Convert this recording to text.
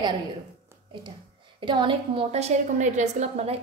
11 euro. এটা এটা অনেক মোটা সেরকম না। এই ড্রেসগুলো আপনারা।